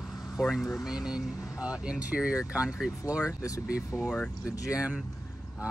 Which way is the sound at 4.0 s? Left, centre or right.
Centre.